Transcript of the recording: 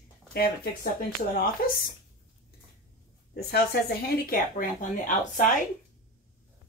They have it fixed up into an office. This house has a handicap ramp on the outside.